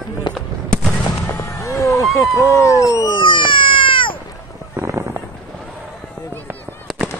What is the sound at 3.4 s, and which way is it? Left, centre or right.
Cat, left.